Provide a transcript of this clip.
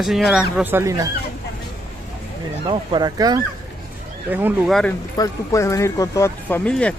Señora Rosalina. Miren, vamos para acá. Es un lugar en el cual tú puedes venir con toda tu familia.